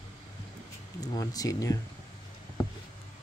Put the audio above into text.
Ngon xịn nha.